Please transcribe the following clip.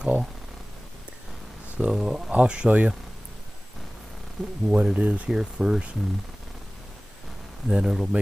Call. So I'll show you what it is here first, and then it'll make